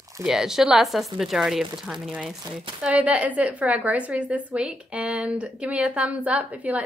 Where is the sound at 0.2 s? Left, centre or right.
Centre.